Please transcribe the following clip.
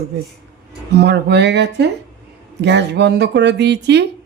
আমার হয়ে গেছে, গ্যাস বন্ধ করে দিয়েছি।